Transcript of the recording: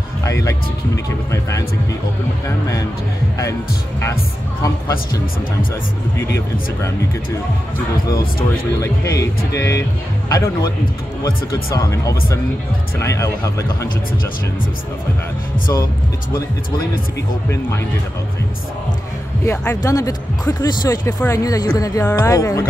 I like to communicate with my fans and be open with them and ask prompt questions sometimes. That's the beauty of Instagram. You get to do those little stories where you're like, hey, today I don't know what's a good song, and all of a sudden tonight I will have like 100 suggestions of stuff like that. So it's willingness to be open-minded about things. Yeah, I've done a bit quick research before I knew that you're going to be arriving. Oh my